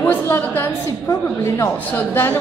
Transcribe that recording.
Was Lalo dancing? Probably not. So then